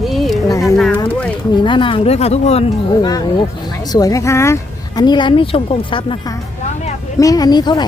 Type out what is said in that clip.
ลายน้ำมีหน้านางด้วยค่ะทุกคนโอ้โห สวยไหมคะ อันนี้ร้านไม่ชมคงทรัพย์นะคะ แม่อันนี้เท่าไหร่